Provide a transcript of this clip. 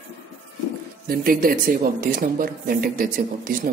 Then take the HCF of this number, then take the HCF of this number.